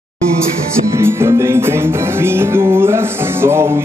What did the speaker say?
Sempre também tem fim, dura só.